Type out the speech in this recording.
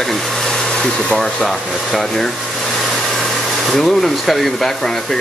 Second piece of bar stock I've cut here. The aluminum is cutting in the background. I figured.